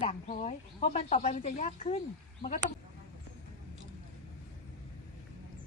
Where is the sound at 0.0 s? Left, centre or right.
Left.